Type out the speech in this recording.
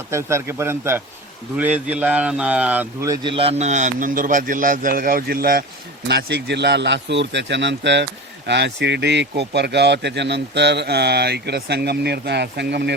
27 तारखेपर्यंत धुळे जिल्हा, नंदुरबार जिल्हा, जळगाव जिल्हा, नाशिक जिल्हा, लासूर, त्याच्यानंतर शिर्डी, कोपरगाव, त्याच्यानंतर इकडं संगमनेर.